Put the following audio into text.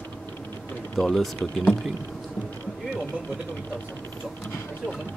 dollars per guinea pig.